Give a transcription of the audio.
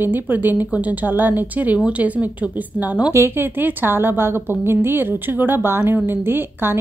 ఇప్పుడు దీన్ని కొంచెం చల్లారనిచ్చి రిమూవ్ చేసి మీకు చూపిస్తున్నాను. కేక్ అయితే చాలా బాగా పొంగింది, రుచి కూడా బాగానే ఉండింది. కానీ